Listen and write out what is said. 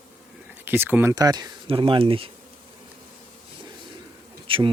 Якийсь коментар нормальний. Чому?